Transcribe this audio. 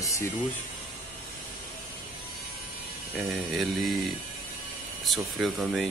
Cirúrgico. Ele sofreu também.